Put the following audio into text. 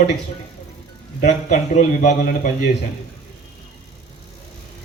Narcotics drug control విభాగంలోనే పనిచేశాను.